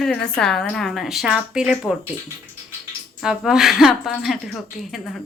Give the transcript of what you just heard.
ഇരുന്ന സാധനമാണ് ഷാപ്പിലെ പൊട്ടി. അപ്പോൾ അപ്പം നന്നായിട്ട് കുക്ക് ചെയ്യുന്നുണ്ട്.